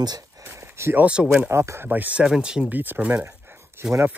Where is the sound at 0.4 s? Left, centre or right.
Right.